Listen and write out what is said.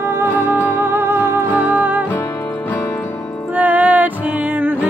Let him